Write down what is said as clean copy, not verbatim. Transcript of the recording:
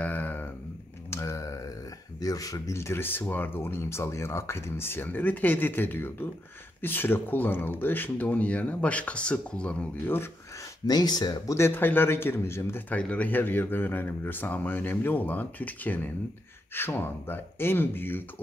Bir bildirisi vardı, onu imzalayan akademisyenleri tehdit ediyordu. Bir süre kullanıldı. Şimdi onun yerine başkası kullanılıyor. Neyse, bu detaylara girmeyeceğim. Detayları her yerde öğrenebilirsin ama önemli olan Türkiye'nin şu anda en büyük